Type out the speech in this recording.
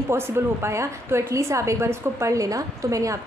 Possible हो पाया तो एटलीस्ट आप एक बार इसको पढ़ लेना। तो मैंने आपको